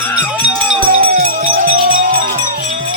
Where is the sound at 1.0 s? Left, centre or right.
Right.